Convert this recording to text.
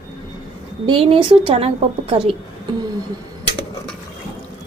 Beans శనగపప్పు curry.